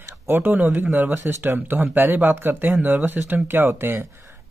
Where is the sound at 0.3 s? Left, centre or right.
Right.